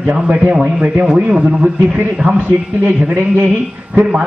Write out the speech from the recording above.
जहां बैठे वहीं बैठे, वही दुर्बुद्धि, फिर हम सीट के लिए झगड़ेंगे ही, फिर।